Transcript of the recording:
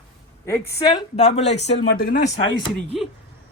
XL, double XL மட்டும்தான் size இருக்கு.